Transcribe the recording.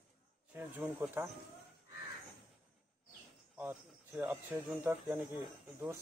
6 जून को था और अब 6 जून तक यानी कि 2।